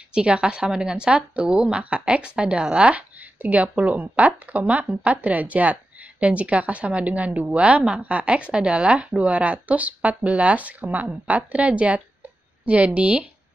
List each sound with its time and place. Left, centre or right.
0.1 s speech: centre